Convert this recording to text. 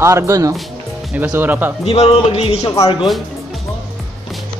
Argon, no? May basura pa. Hindi marunong maglinis yung argon?